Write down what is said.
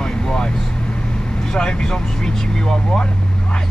Iguais. Fiz a revisão dos 20 mil agora.